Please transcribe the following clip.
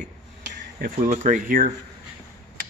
If we look right here,